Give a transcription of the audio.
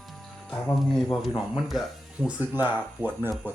ถามว่าเมื่อยบ่พี่น้องมันก็รู้สึกล้าปวดเนื้อปวด